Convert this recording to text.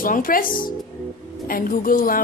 Long press and Google now.